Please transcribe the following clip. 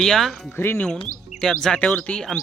बिया घरी नेऊन त्या जात्यावरती.